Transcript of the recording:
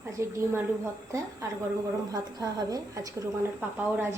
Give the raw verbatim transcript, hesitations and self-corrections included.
আজকে ডিম আলু ভর্তা আর গরম গরম ভাত খাওয়া হবে। আজকে রোমানের পাপাও রাজি।